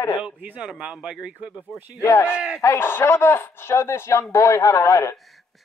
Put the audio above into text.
Nope, he's not a mountain biker. He quit before she did. Yeah. Hey, show this young boy how to ride it.